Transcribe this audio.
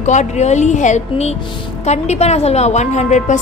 God really help me. கண்டிப்பாக நான் சொல்லுவேன், 100.